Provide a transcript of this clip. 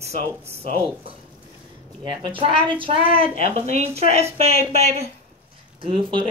Soak, soak. You haven't tried it, try it. Albolene trash bag, baby. Good for the